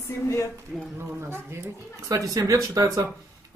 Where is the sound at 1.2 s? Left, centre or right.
Right.